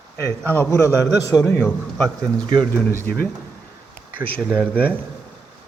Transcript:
Evet, ama buralarda sorun yok. Baktığınız, gördüğünüz gibi köşelerde.